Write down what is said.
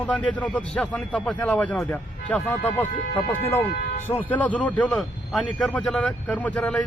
अनुदान द्यायचं नव्हतं तर शासनाने तपासण्या लावायच्या नव्हत्या. शासनाने तपासणी लावून संस्थेला झुलवत ठेवलं आणि कर्मचाऱ्यालाही.